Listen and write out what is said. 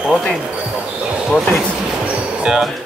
Protein. Protein. Yeah.